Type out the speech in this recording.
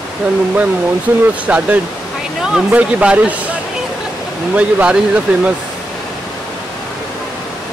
Mumbai monsoon was started. I know. Mumbai की बारिश, Mumbai की बारिश is a famous.